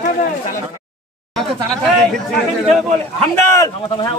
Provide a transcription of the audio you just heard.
হামদাল।